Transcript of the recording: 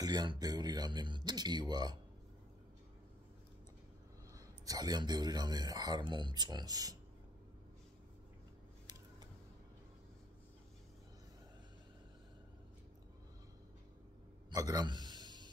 ძალიან ბევრი რამე მტკივა. ძალიან ბევრი რამე არ მომწონს. მაგრამ.